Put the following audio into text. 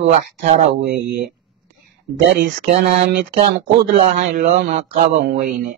Wax tara weeye. Dariskana midkaan quud lahayn looma qaban weyne.